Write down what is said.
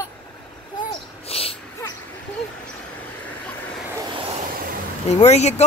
Hey, where are you going?